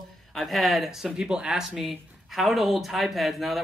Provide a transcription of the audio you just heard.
I've had some people ask me how to hold Thai pads now that